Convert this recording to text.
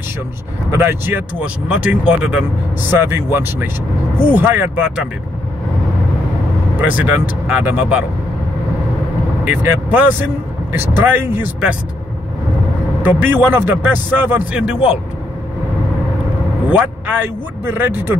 Actions that are geared towards nothing other than serving one's nation. Who hired Ba Tambadou? President Adama Barrow. If a person is trying his best to be one of the best servants in the world, what I would be ready to